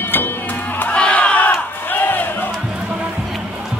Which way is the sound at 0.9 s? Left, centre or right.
Centre.